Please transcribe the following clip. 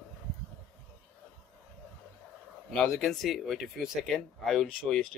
Now as you can see, wait a few seconds, I will show you.